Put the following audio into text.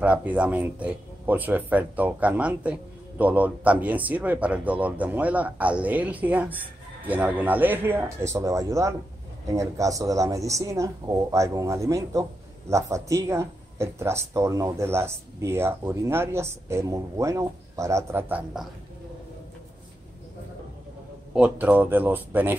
Rápidamente por su efecto calmante. Dolor también sirve para el dolor de muela, alergias. Tiene alguna alergia, eso le va a ayudar. En el caso de la medicina o algún alimento, la fatiga, el trastorno de las vías urinarias es muy bueno para tratarla. Otro de los beneficios.